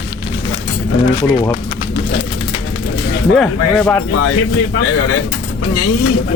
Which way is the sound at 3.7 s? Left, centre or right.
Centre.